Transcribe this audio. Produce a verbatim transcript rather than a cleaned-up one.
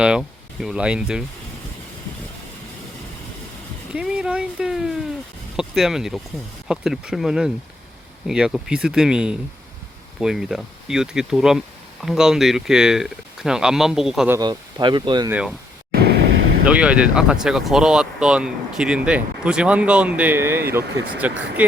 요 라인들, 개미 라인들 확대하면 이렇고 확대를 풀면은 이게 약간 비스듬히 보입니다. 이게 어떻게 도로 한- 한가운데 이렇게 그냥 앞만 보고 가다가 밟을 뻔했네요. 여기가 이제 아까 제가 걸어왔던 길인데 도심 한가운데에 이렇게 진짜 크게.